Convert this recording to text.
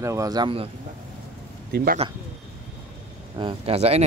Đầu vào răm rồi. Tím Bắc à? À, cả dãy này.